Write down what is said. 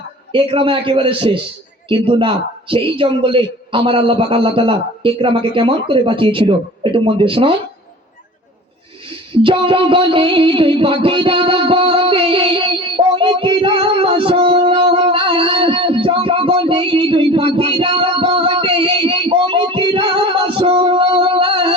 ইকরামা একেবারে শেষ। কিন্তু না, সেই জঙ্গলে আমার আল্লাহ পাক আল্লাহ তাআলা ইকরামাকে কেমন করে বাঁচিয়েছিল, একটু মন দিয়ে শোনো। জঙ্গলে দুই পাখিরা বলে ওই কিরাম শোনা, জঙ্গলে দুই পাখিরা বলে ওই কিরাম শোনা।